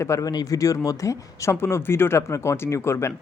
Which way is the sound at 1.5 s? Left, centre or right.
Left.